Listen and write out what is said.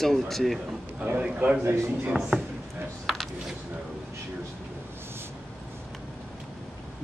Only two. How many cards do you use? He has no shear stability.